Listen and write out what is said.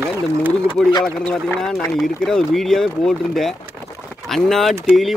இந்த முருங்கை பொடி கலக்கிறது பார்த்தீங்கன்னா நான் இருக்கிற ஒரு வீடியோவே போட்டிருந்தேன். அண்ணா டெய்லி.